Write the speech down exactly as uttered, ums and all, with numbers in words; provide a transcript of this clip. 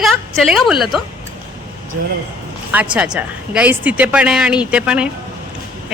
चलेगा बोलला तो. अच्छा अच्छा गाईस, तिथे पण आहे आणि इथे पण आहे.